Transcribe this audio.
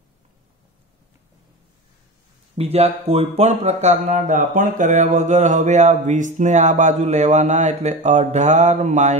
બીજા કોઈ પણ પ્રકારના ડાપણ કર્યા વગર હવે આ 20ને આ બાજુ લેવાના, એટલે 18.